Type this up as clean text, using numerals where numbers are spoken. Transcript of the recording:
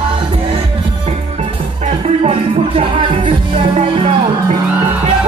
Everybody put your hands in the air right now.